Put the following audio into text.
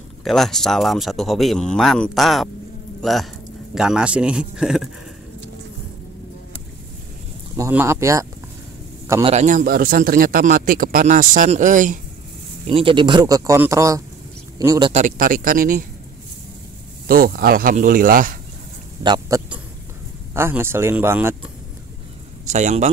Oke lah, salam satu hobi, mantap lah, ganas ini. Mohon maaf ya, kameranya barusan ternyata mati kepanasan, euy. Ini jadi baru ke kontrol. Ini udah tarik-tarikan ini. Tuh, alhamdulillah dapet. Ah, ngeselin banget. Sayang banget.